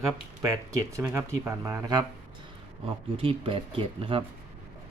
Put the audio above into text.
ครับ87ใช่ไหมครับที่ผ่านมานะครับ ออกอยู่ที่ 87 นะครับ